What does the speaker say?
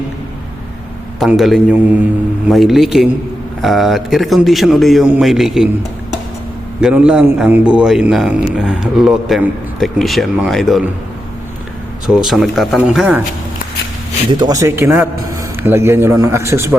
Tanggalin yung may leaking at i-recondition uli yung may leaking. Ganun lang ang buhay ng low temp technician, mga idol. So sa nagtatanong ha, dito kasi kinat, lagyan nyo lang ng access.